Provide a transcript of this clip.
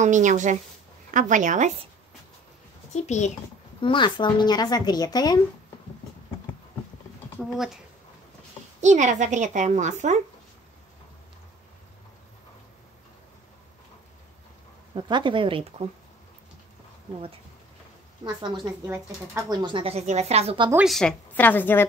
У меня уже обвалялась. Теперь масло у меня разогретое. Вот. И на разогретое масло выкладываю рыбку. Вот. Масло можно сделать, этот огонь можно даже сделать сразу побольше. Сразу сделаю.